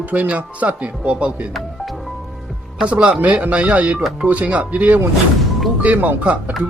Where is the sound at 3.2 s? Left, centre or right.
Right.